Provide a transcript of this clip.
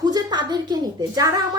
খুঁজে তাদেরকে নিতে, যারা আমার।